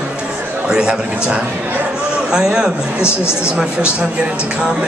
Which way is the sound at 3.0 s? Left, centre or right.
Left.